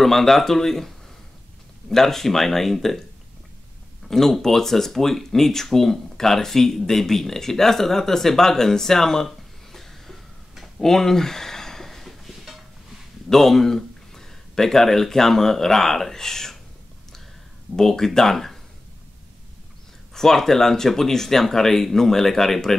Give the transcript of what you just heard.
Mandatului, dar și mai înainte, nu poți să spui nici cum că ar fi de bine. Și de asta dată se bagă în seamă un domn pe care îl cheamă Rareș Bogdan. Foarte la început nici nu știam care-i numele, care-i prenumele.